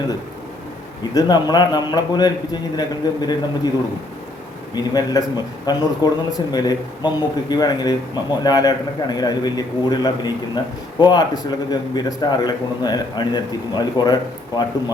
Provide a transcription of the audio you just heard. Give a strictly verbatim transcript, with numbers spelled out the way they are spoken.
ഇത് നമ്മളെ നമ്മളെ പോലെ ഏൽപ്പിച്ച് കഴിഞ്ഞാൽ ഇതിനേക്കാൾ ഗംഭീരമായിട്ട് നമ്മൾ ചെയ്തു കൊടുക്കും. മിനിമം എല്ലാ സിനിമ, കണ്ണൂർ സ്ക്വാഡ് എന്നുള്ള സിനിമയിൽ മമ്മൂക്കയ്ക്ക് വേണമെങ്കിൽ, ലാലേട്ടനൊക്കെ ആണെങ്കിൽ അതിൽ വലിയ കൂടെയുള്ള അഭിനയിക്കുന്ന ഇപ്പോൾ ആർട്ടിസ്റ്റുകളൊക്കെ ഗംഭീര സ്റ്റാറുകളെ കൊണ്ടുവന്ന് അണിനിരത്തിയിട്ടും അതിൽ കുറേ പാട്ടും.